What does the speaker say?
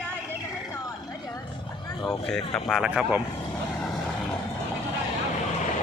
โอเคครับมาแล้วครับผม